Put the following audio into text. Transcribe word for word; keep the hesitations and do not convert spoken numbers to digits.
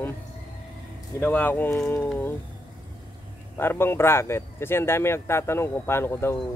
Ginawa kong parang bracket. Kasi ang dami nagtatanong kung paano ko daw.